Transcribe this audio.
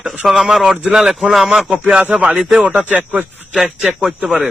সব আমার অরিজিনাল, এখনো আমার কপি আছে বাড়িতে, ওটা চেক করতে পারেন।